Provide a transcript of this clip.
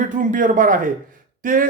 Room beer bar आहे ते.